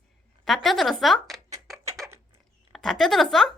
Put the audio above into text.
다 떠들었어? 다 떠들었어?